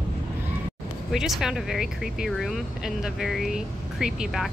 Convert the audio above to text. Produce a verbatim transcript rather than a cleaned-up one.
We just found a very creepy room in the very creepy back.